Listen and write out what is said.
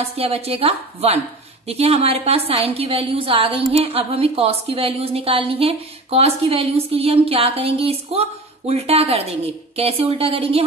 क्या बचेगा 1। देखिए हमारे पास साइन की वैल्यूज आ गई हैं। अब हमें कॉस की वैल्यूज निकालनी है। कॉस की वैल्यूज के लिए हम क्या करेंगे, इसको उल्टा कर देंगे। कैसे उल्टा करेंगे?